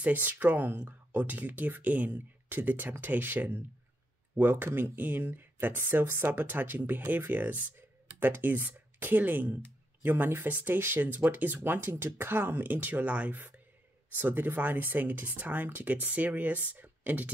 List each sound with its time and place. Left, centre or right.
0.0 s speech: right